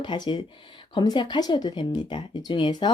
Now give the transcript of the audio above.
다시 검색하셔도 됩니다. 이 중에서.